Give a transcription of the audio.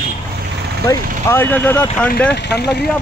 भाई आज ना ज़्यादा ठंड है, ठंड लग रही है।